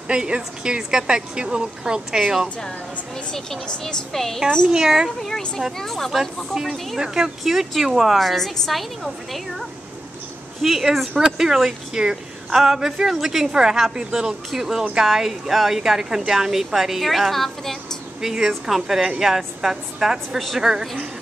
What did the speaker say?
He is cute. He's got that cute little curled tail. He does. Let me see. Can you see his face? Come here. Look over here. He's like, no, I want to look over there. Look how cute you are. She's exciting over there. He is really, really cute. If you're looking for a happy little cute little guy, you got to come down and meet Buddy. Very confident. He is confident. Yes, that's for sure.